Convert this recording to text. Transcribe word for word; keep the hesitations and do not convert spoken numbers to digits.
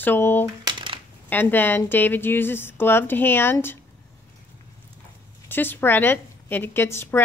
Sole, and then David uses gloved hand to spread it. It gets spread.